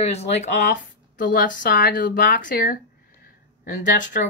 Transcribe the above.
Is like off the left side of the box here. And Destro